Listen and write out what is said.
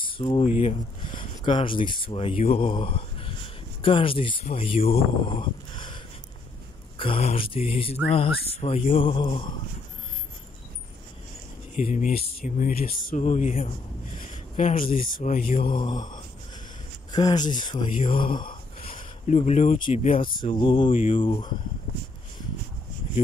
Рисуем, каждый свое, каждый свое, каждый из нас свое. И вместе мы рисуем, каждый свое, каждый свое. Люблю тебя, целую.